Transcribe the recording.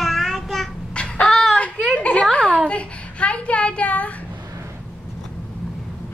Oh, good job. Say, hi, Dada.